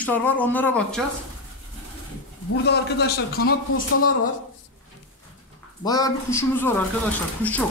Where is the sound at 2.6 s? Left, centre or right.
Left.